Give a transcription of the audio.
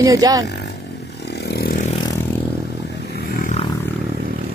Nyo dyan.